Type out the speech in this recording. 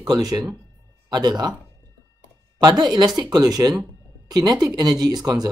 Collision adalah pada elastic collision, kinetic energy is conserved.